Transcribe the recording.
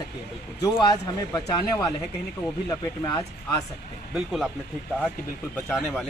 सकती है। बिल्कुल। जो आज हमें बचाने वाले हैं कहीं ना कहीं वो भी लपेट में आज आ सकते हैं। बिल्कुल आपने ठीक कहा कि बिल्कुल बचाने वाले।